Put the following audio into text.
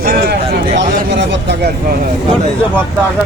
ভর্তা।